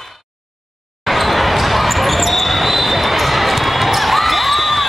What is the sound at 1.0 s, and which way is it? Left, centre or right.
Basketball bounce, centre.